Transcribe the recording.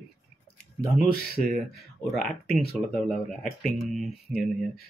தனுஷ் ஒரு ஆக்டிங் சொல்ல தேவையில்ல, அவர் ஆக்டிங்.